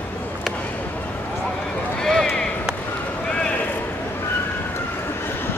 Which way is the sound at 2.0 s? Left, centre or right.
Centre.